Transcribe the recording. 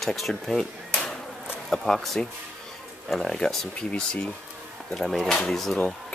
Textured paint, epoxy, and I got some PVC that I made into these little